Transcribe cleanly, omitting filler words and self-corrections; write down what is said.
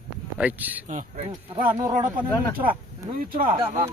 Right. రా, నువ్వు రోడప్ప, నువ్వు ఇచ్చురా, నువ్వు ఇచ్చురా.